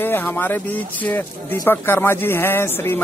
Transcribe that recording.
हमारे बीच दीपक कर्मा जी हैं, श्री।